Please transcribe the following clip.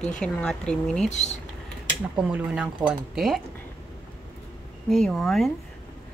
Siya ng mga 3 minutes na kumulo ng konti. Ngayon,